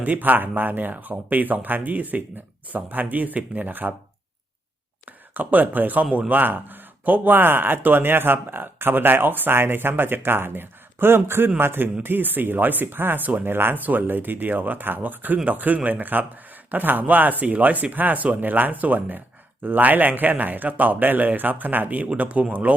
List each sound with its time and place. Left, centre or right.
0.0 s speech: right
5.3 s speech: right